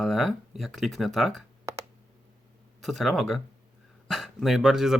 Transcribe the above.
Ale jak kliknę tak, to teraz mogę. Najbardziej.